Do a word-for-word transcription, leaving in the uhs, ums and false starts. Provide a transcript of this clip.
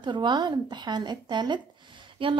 Trois، الامتحان الثالث. يلا.